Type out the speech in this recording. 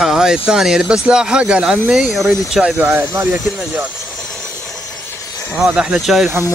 هاي الثانية اللي بس لاحة قال عمي أريد الشاي بعد ما أبي كل مجال. وهذا أحلى شاي الحمود.